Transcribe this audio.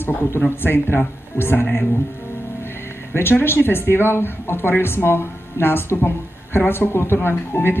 Kulturnog centra u Sarajevu. Večerašnji festival otvorili smo nastupom Hrvatskog kulturnog umjetničkog